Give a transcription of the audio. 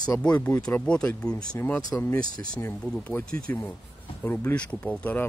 С собой будет работать, будем сниматься вместе с ним. Буду платить ему рублишку полтора.